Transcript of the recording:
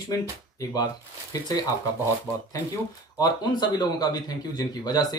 एक बार फिर से आपका बहुत बहुत thank you, और उन सभी लोगों का भी thank you जिनकी वजह से।